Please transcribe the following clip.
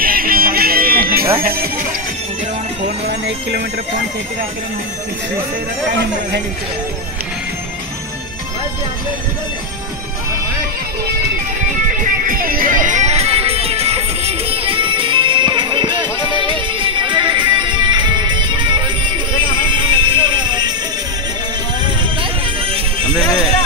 Phone 1 kilometre phone.